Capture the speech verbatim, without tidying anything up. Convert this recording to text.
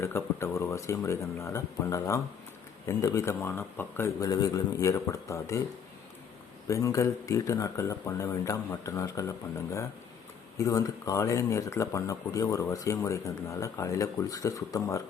எடுக்கப்பட்ட ஒரு வசிய முறைகள்னால பண்ணலாம். எந்த விதமான பக்க விளைவுகளும் ஏற்படுத்தாது. பெண்கள் தீட்டு நாட்களில் பண்ண வேண்டாம், மற்ற நாட்களில் பண்ணுங்கள். இது வந்து காலை நேரத்தில் பண்ணக்கூடிய ஒரு வசிய முறைங்கிறதுனால காலையில் குளிச்சுட்டு சுத்தமாக.